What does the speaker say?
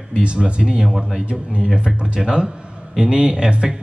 Di sebelah sini yang warna hijau ini efek per channel, ini efek.